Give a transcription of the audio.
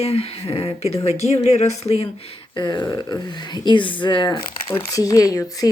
Підгодівлі рослин. Із оцією.